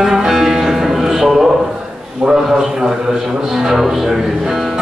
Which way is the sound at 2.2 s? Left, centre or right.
Centre.